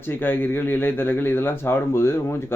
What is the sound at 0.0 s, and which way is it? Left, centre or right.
Speech, left.